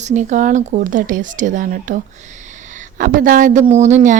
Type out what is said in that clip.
ജ്യൂസിനേക്കാളും കൂടുതൽ ടേസ്റ്റ് ഇതാണ് കേട്ടോ. അപ്പോൾ ഇതാ ഇത് മൂന്നും ഞാൻ.